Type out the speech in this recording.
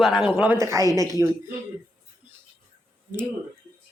আর আঙ্গ পোলাপাইন তো খাই না কি ওই।